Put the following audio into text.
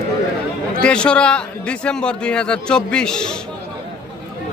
3রা December 2024।